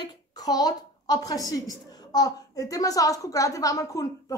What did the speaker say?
Kort og præcist. Og det man så også kunne gøre, det var, at man kunne